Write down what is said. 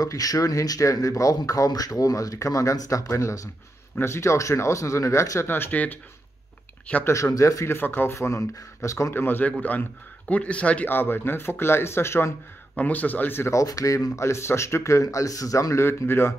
Wirklich schön hinstellen. Die brauchen kaum Strom, also die kann man den ganzen Tag brennen lassen. Und das sieht ja auch schön aus, wenn so eine Werkstatt da steht. Ich habe da schon sehr viele verkauft von und das kommt immer sehr gut an. Gut ist halt die Arbeit, ne? Fuckelei ist das schon. Man muss das alles hier draufkleben, alles zerstückeln, alles zusammenlöten wieder.